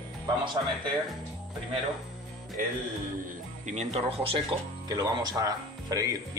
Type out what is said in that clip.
Vamos a meter primero el pimiento rojo seco, que lo vamos a freír.